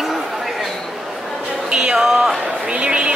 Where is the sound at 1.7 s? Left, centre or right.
Right.